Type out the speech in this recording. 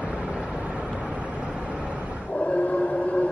(no speech)